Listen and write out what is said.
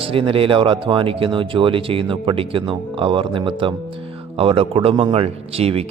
നിലയിൽ അവർ അധ്വാനിക്കുന്നു, ജോലി ചെയ്യുന്നു, പഠിക്കുന്നു. അവർ നിമിത്തം അവരുടെ കുടുംബങ്ങൾ ജീവിക്കുന്നു.